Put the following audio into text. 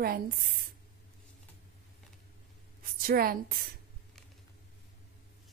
Strength. Strength.